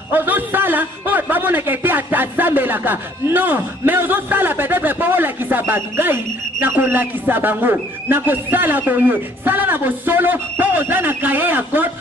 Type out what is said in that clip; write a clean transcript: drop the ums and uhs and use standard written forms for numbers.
Ozosala mpo bato bamonaka ete asambelaka. Non, mais ozosala peut-être mpo olakisa bato: ngai nakolakisa bango, nakosala boye. Sala na bosolo mpo oza na cahier ya compte.